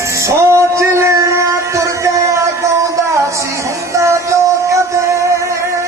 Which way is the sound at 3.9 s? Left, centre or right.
Right.